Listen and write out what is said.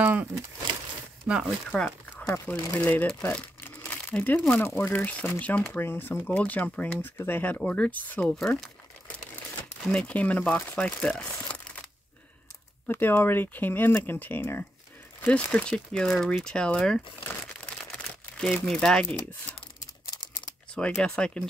Not Craftly related, but I did want to order some jump rings, some gold jump rings, because I had ordered silver, and they came in a box like this. But they already came in the container. This particular retailer gave me baggies. So I guess I can